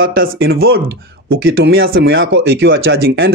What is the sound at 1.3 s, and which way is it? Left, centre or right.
Speech, right.